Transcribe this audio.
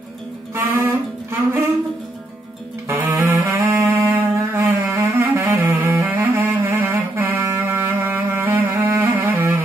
(no speech)